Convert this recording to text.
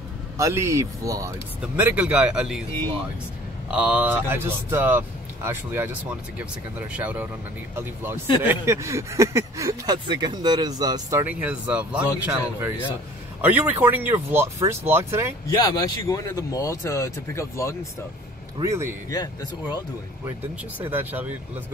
Ali Vlogs, the Miracle Guy Ali Vlogs. I just wanted to give Sikandar a shout out on Ali Vlogs today. That Sikandar is starting his vlogging channel very soon. Are you recording your first vlog today? Yeah, I'm actually going to the mall to pick up vlogging stuff. Really? Yeah, that's what we're all doing. Wait, didn't you say that, Shabi? Let's go.